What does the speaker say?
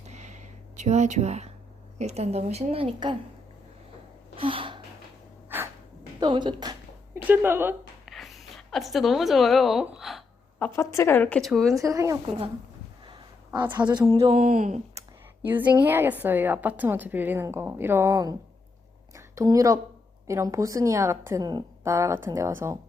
좋아, 좋아. 일단 너무 신나니까. 아, 너무 좋다. 미쳤나봐. 아, 진짜 너무 좋아요. 아파트가 이렇게 좋은 세상이었구나. 아, 자주 종종 using 해야겠어요. 이 apartment 빌리는 거. 이런 동유럽, 이런 보스니아 같은 나라 같은 데 와서.